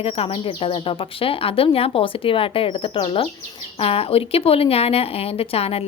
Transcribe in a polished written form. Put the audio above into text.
Comment ഇട്ടത് കേട്ടോ. പക്ഷേ അതും ഞാൻ പോസിറ്റീവായിട്ടേ എടുത്തിട്ടുള്ളൂ. ഒരിക്കൽ പോലും ഞാൻ എന്റെ ചാനലിൽ.